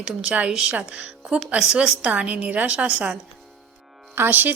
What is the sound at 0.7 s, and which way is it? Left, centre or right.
A woman's voice, right.